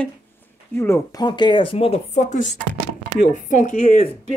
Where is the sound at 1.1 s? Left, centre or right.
Left.